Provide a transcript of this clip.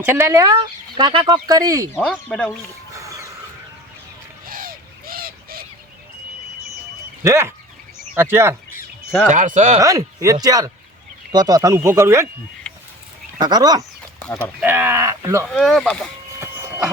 Tension ના લે હો. કાકા કોક કરી. હો બેટા. લે આ ચાર. ચાર સ. હન, એક ચાર તો તને ઊભો કરું હેડ. આ કરો. આ કરો. લો. એ બાપા.